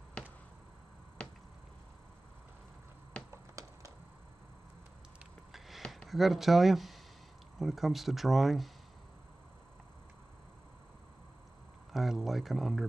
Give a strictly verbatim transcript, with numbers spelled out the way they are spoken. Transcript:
I gotta tell you, when it comes to drawing, I like an under.